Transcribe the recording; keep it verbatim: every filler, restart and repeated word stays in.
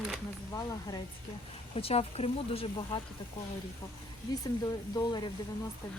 Їх називала грецькі. Хоча в Криму дуже багато такого горіху. вісім доларів дев'яносто.